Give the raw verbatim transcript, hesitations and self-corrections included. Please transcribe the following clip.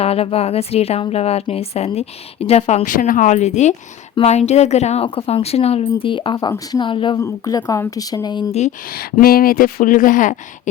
చాలా బాగా శ్రీరాముల వారిని వేసింది. ఇలా ఫంక్షన్ హాల్ ఇది. మా ఇంటి దగ్గర ఒక ఫంక్షన్ హాల్ ఉంది. ఆ ఫంక్షన్ హాల్లో ముగ్గుల కాంపిటీషన్ అయింది. మేమైతే ఫుల్గా.